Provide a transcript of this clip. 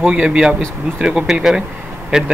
हो गया। अभी आप इस दूसरे को फिल करें।